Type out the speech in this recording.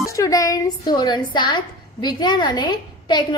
Students, ધોરણ 7, વિજ્ઞાન અને ટેકનોલોજી.